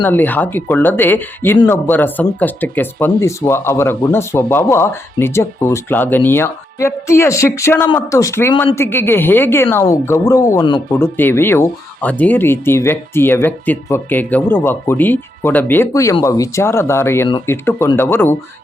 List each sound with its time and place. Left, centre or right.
0.0 s speech: centre
10.9 s speech: centre